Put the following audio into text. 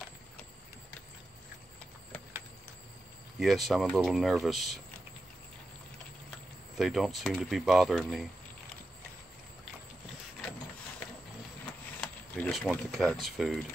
Yes, I'm a little nervous. They don't seem to be bothering me. They just want the cat's food.